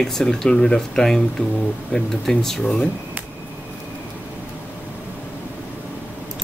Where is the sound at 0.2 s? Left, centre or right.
Centre.